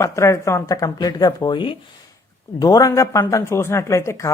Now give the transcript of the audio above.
పత్రహరితం అంతా కంప్లీట్గా పోయి దూరంగా పంటను చూసినట్లయితే.